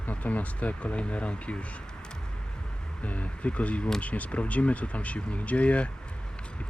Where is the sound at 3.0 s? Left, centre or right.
Left.